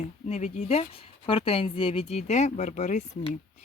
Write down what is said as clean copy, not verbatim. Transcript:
Не відійде, гортензія відійде, барбарис ні.